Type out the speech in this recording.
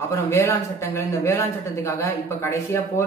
அப்புறம் வேளாண் சட்டங்கள். இந்த வேளாண் சட்டத்துக்காக இப்ப கடைசியா போர்.